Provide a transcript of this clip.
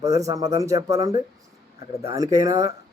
Compulsory సమాధానం చెప్పాలండి. అక్కడ దానికైనా.